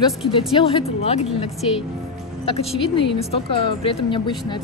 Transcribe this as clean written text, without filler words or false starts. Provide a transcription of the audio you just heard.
Блестки для тела — это лак для ногтей. Так очевидно и настолько при этом необычно. Это